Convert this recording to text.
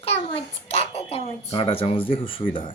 চামচ, কাঁটা চামচ। কাঁটা চামচ দিয়ে খুব সুবিধা হয়।